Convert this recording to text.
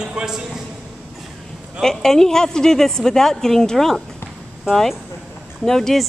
Any questions? No? And you have to do this without getting drunk, right? No dizzy.